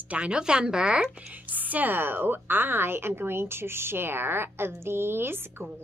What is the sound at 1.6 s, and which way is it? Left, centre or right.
A woman's voice, right.